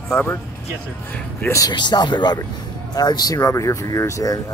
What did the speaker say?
Robert? Yes, sir. Yes, sir. Stop it, Robert. I've seen Robert here for years, and